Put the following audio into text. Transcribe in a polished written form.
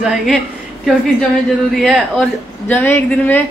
जाएंगे, क्योंकि जमे जरूरी है। और जमे एक दिन में।